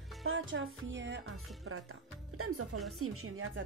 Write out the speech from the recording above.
Pacea fie asupra ta. Putem să o folosim și în viața.